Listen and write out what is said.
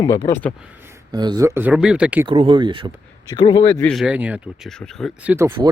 Просто зробив такі кругові, щоб чи кругове движення тут, чи щось, світофор.